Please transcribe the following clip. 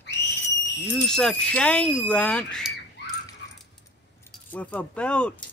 Use a chain wrench with a belt.